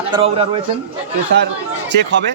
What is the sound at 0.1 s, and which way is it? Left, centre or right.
Speech, right.